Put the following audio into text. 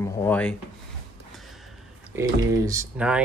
Hawaii. It is 9